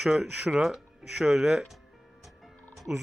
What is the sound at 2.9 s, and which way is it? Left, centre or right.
Speech, right.